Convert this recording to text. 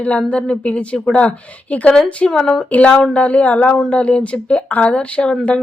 వీళ్ళందరినీ పిలిచి కూడా ఇక నుంచి మనం ఇలా ఉండాలి, అలా ఉండాలి అని చెప్పి ఆదర్శవంతంగా.